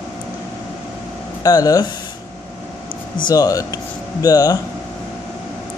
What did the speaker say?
ألف زائد ب.